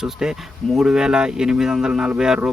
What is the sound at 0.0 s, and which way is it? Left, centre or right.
Speech, centre.